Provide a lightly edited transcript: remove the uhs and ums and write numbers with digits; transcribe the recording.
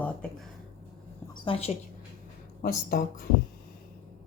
Салатик. Значить, ось так.